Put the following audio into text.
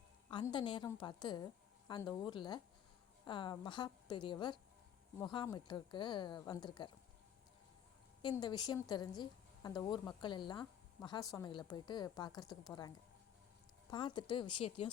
அந்த நேரம் பார்த்து அந்த ஊரில் மகா பெரியவர் முகாமிட்டிருக்கு வந்திருக்கார். இந்த விஷயம் தெரிஞ்சு அந்த ஊர் மக்கள் எல்லாம் மகா சுவாமிகளை போயிட்டு பார்க்கறதுக்கு போகிறாங்க. பார்த்துட்டு விஷயத்தையும்.